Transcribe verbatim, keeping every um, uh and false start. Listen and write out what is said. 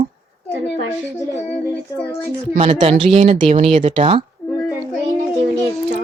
తన పరిశుద్ధులందరితో వచ్చినప్పుడు మన తండ్రి అయిన దేవుని ఎదుట మన తండ్రి అయిన దేవుని ఎదుట.